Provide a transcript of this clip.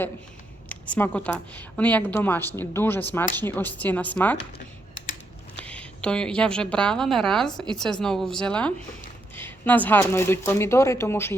Смакота. Вони як домашні, дуже смачні, ось ці на смак. То я вже брала не раз і це знову взяла. У нас гарно йдуть помідори, тому що